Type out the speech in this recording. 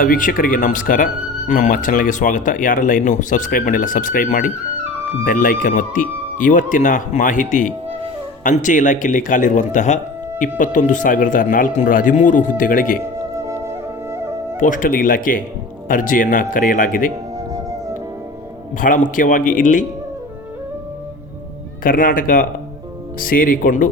ವೀಕ್ಷಕರಿಗೆ ನಮಸ್ಕಾರ, ನಮ್ಮ ಚಾನಲ್ಗೆ ಸ್ವಾಗತ. ಯಾರೆಲ್ಲ ಇನ್ನೂ ಸಬ್ಸ್ಕ್ರೈಬ್ ಮಾಡಿಲ್ಲ, ಸಬ್ಸ್ಕ್ರೈಬ್ ಮಾಡಿ, ಬೆಲ್ ಐಕನ್ ಒತ್ತಿ. ಇವತ್ತಿನ ಮಾಹಿತಿ, ಅಂಚೆ ಇಲಾಖೆಯಲ್ಲಿ ಖಾಲಿರುವಂತಹ 21,413 ಹುದ್ದೆಗಳಿಗೆ ಪೋಸ್ಟಲ್ ಇಲಾಖೆ ಅರ್ಜಿಯನ್ನು ಕರೆಯಲಾಗಿದೆ. ಬಹಳ ಮುಖ್ಯವಾಗಿ ಇಲ್ಲಿ ಕರ್ನಾಟಕ ಸೇರಿಕೊಂಡು.